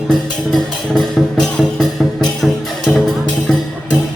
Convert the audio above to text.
(no speech)